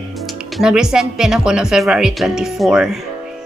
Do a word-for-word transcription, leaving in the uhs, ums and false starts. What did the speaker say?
Nag-resend pin ako no February twenty-four.